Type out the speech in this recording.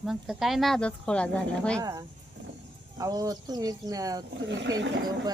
मग तर काय नादच खोळा झाला होय. हा. अहो, तुम्ही त्यांच्याजवळ.